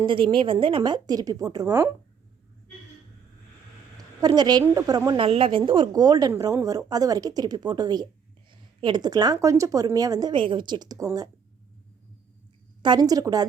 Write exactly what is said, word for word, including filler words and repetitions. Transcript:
வெந்ததையுமே வந்து நம்ம திருப்பி போட்டுருவோம். பாருங்கள், ரெண்டு புறமும் நல்லா வெந்து ஒரு கோல்டன் ப்ரௌன் வரும். அது வரைக்கும் திருப்பி போட்டு வே எடுத்துக்கலாம். கொஞ்சம் பொறுமையாக வந்து வேக வச்சு எடுத்துக்கோங்க, கரிஞ்சிடக்கூடாது.